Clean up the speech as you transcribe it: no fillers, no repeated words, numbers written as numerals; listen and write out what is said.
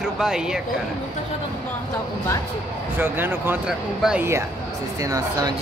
O Bahia, cara. Todo mundo tá jogando Mortal Kombat? Jogando contra o Bahia. Vocês têm noção disso?